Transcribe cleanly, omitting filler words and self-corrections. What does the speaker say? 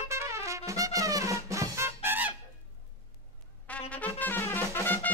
(no speech)